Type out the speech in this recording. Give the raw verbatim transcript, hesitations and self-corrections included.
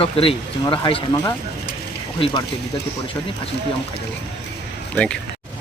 Kwrwi chwng oro hai saimankha Akhil Bharatiya Vidyarthi Parishad ni phasingtwi omo khaijago. Thank you.